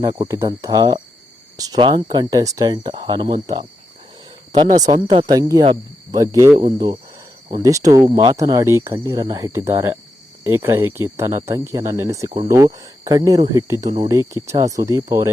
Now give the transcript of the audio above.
ಕೊಟ್ಟಿದ್ದಂಥ strong contestant Hanumantha ತನ್ನ ಸ್ವಂತ ತಂಗಿಯ ಬಗ್ಗೆ ಒಂದಿಷ್ಟು ಮಾತನಾಡಿ ಕಣ್ಣೀರನ್ನು ಇಟ್ಟಿದ್ದಾರೆ. ಏಕಾಏಕಿ ತನ್ನ ತಂಗಿಯನ್ನು ನೆನೆಸಿಕೊಂಡು ಕಣ್ಣೀರು ಇಟ್ಟಿದ್ದು ನೋಡಿ ಕಿಚ್ಚ ಸುದೀಪ್ ಅವರೇ.